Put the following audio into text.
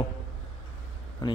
Mana.